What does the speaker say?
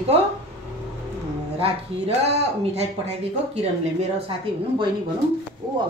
राखी र मिठाई पठाइदिएको किरणले, मेरो साथी भनौँ बहिनी भनौँ ऊ।